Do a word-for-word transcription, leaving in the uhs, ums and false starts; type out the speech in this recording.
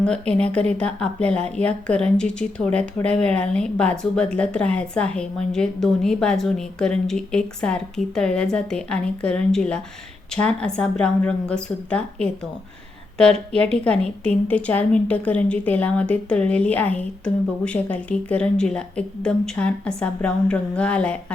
येण्याकरिता आपल्याला या करंजीची थोड्या थोड्या वेळाने बाजू बदलत राहायचं आहे, म्हणजे दोन्ही बाजूनी करंजी एकसारखी तळल्या जाते आणि करंजीला छान असा ब्राऊन रंगसुद्धा येतो. तर या ठिकाणी तीन ते चार मिनटं करंजी तेलामध्ये तळलेली आहे. तुम्ही बघू शकाल की करंजीला एकदम छान असा ब्राऊन रंग आलाय.